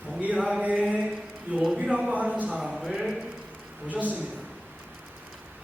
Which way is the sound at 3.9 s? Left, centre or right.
Right.